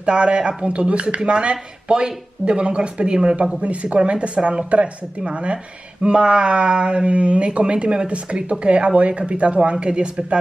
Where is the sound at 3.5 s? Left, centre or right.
Right.